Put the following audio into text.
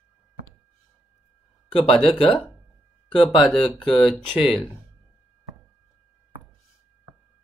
Kepada kecil.